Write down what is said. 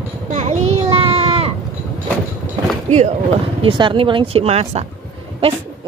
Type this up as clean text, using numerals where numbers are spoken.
Mbak Lila. Ya Allah, Yusarni paling cik masak. Wes.